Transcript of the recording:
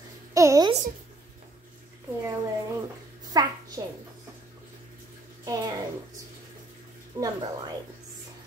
Is we are learning fractions and number lines.